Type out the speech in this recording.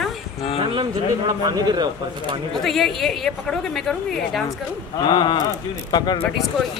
Ma'am जल्दी थोड़ा पानी गिर रहा है ऊपर से, पानी। तो ये पकड़ोगे, मैं करूँगी, ये डांस करूँ? हाँ, पकड़ लो। बट इसको।